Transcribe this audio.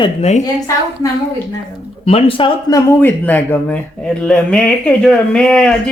જ નહીં. એમ સાઉથના મૂવી જ ના ગમે. મને સાઉથના મૂવી જ ના ગમે, એટલે મેં એકેય જોયા મેં હજી.